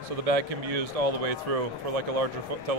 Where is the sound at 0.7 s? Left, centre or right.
Right.